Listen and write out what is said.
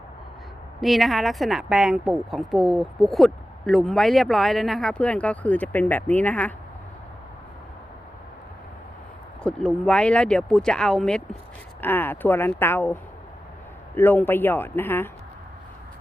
นี่นะคะ ลักษณะแปลงปลูกของปูปูขุดหลุมไว้เรียบร้อยแล้วนะคะ เพื่อนก็คือจะเป็นแบบนี้นะคะ ขุดหลุมไว้แล้วเดี๋ยวปูจะเอาเม็ด ถั่วลันเตา ลงไปหยอดนะคะ